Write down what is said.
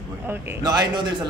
Okay. No, I know there's a